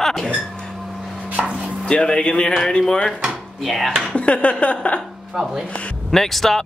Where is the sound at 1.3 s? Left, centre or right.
Centre.